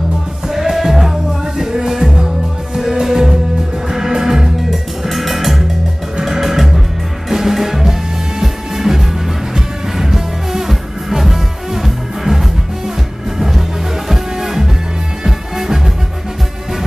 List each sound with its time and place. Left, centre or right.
0.5 s music: centre
5.0 s music: centre
14.0 s music: centre